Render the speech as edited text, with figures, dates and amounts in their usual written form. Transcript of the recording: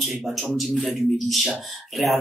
Batho ba Modimo, ke a dumediša. Re a.